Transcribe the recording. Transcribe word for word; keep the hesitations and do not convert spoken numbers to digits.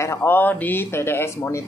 R O di T D S Monitor.